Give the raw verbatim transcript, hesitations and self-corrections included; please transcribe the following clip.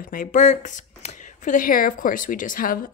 With my Birks. For the hair, of course, we just have